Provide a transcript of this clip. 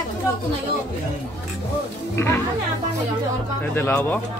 Te dela obo.